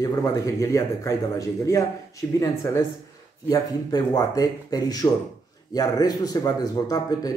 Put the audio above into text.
E vorba de Herghelia de Cai de la Jeghelia și, bineînțeles, ea fiind pe UAT, Perișorul. Iar restul se va dezvolta pe